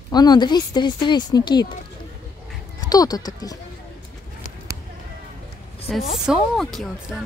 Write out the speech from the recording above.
Оно, дивись, дивись, дивись, Нікіт. Хто тут такий? Це сокіл, це.